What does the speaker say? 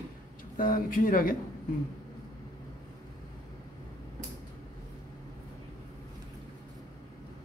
적당히 균일하게.